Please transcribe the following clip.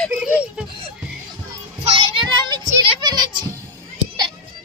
Finally আমি ছিঁড়ে ফেলেছি।